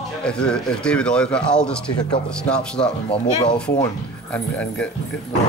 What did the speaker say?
If David allows me, I'll just take a couple of snaps of that with my mobile phone and get.